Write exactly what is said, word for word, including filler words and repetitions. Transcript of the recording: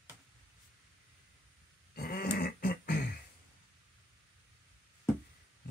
(no speech)